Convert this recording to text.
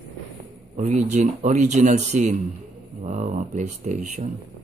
Original Sin. Wow, mga PlayStation.